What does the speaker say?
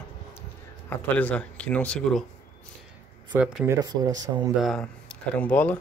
Atualizar, que não segurou. Foi a primeira floração da carambola.